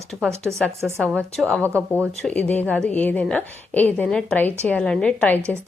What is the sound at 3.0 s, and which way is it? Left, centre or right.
A woman's voice, left.